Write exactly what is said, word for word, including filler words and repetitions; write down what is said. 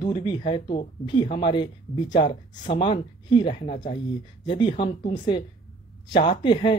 दूर भी है तो भी हमारे विचार समान ही रहना चाहिए। यदि हम तुमसे चाहते हैं।